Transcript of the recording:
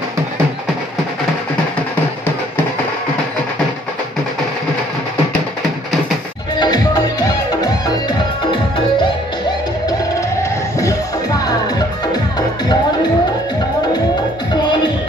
Monu Saini.